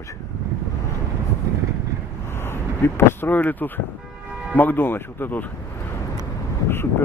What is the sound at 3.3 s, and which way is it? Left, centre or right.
Speech, left.